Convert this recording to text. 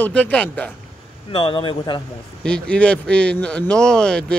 ¿Usted canta? No, no me gustan las músicas. Y no,